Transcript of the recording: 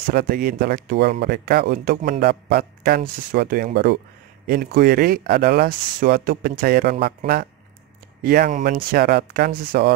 Strategi intelektual mereka untuk mendapatkan sesuatu yang baru. Inquiry adalah suatu pencairan makna yang mensyaratkan seseorang.